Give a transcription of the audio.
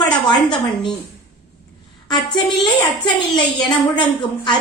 வாழ்ந்தவன் நீ. அச்சமில்லை அச்சமில்லை என முழங்கும்.